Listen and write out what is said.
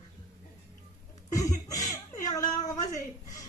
Naiyak lang ako kasi.